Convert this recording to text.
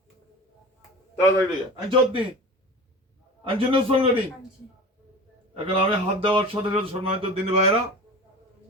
তাড়াতাড়ি আনছত নি? আনছেন ওসমান গনি? এখন আমি হাত দেওয়ার সাথে সাথে সম্মানিত দিন ভাইরা।